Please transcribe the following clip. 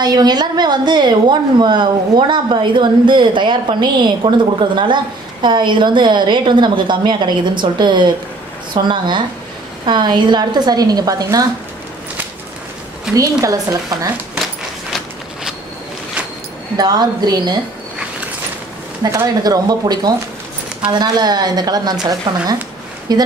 இவங்க எல்லாருமே வந்து ஓனாக இது வந்து தயார் பண்ணி கொண்டு வந்து கொடுக்கறதுனால இதில் வந்து ரேட் வந்து நமக்கு கம்மியாக கிடைக்குதுன்னு சொல்லிட்டு சொன்னாங்க. இதில் அடுத்த சாரி நீங்கள் பார்த்தீங்கன்னா green colour select பண்ணேன். Dark green. இந்த கலர் எனக்கு ரொம்ப பிடிக்கும். அதனால் இந்த கலர் நான் செலக்ட் பண்ணுங்க.